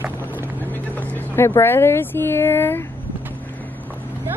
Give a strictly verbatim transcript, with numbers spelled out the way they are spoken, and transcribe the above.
My brother's here.